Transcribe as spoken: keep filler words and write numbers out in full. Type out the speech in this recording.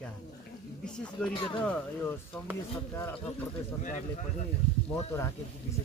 विशेष गरिकन यो सङ्घीय सरकार अथवा प्रदेश सरकारले पनि महत्त्व राखेको विषय।